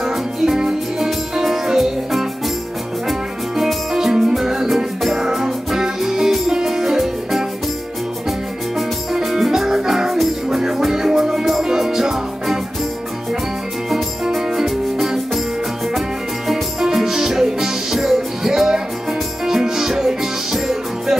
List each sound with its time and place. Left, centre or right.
0.0 s music: centre
14.3 s music: centre
16.4 s music: centre